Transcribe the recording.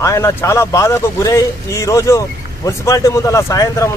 ఆయన చాలా బాధకు గురై ఈ రోజు మున్సిపాలిటీ ముందర సాయంత్రం.